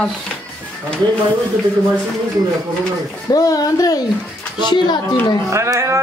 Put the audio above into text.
Andrei, mai uite-te că mai sunt lucruri acolo. Bă, Andrei, și la tine.